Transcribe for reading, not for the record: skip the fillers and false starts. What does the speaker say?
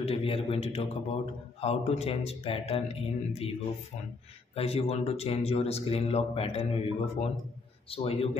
Today we are going to talk about how to change pattern in Vivo phone. Guys, you want to change your screen lock pattern in Vivo phone, so you